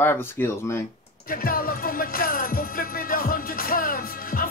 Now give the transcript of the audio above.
Skills, man. A dollar from a dime, go flip it 100 times. I'm